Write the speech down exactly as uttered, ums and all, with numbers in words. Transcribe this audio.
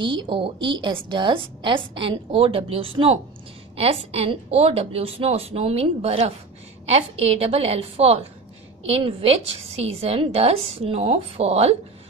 D O E S does, S N O W snow, S N O W snow, snow mean barf, F A L L fall. In which season does snow fall?